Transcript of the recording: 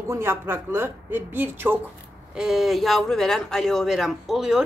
Olgun yapraklı ve birçok yavru veren aloe veram oluyor.